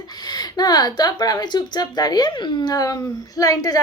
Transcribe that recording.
না। তারপর আমি চুপচাপ দাঁড়িয়ে লাইনটা।